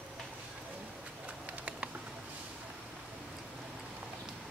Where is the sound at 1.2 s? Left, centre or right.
Right.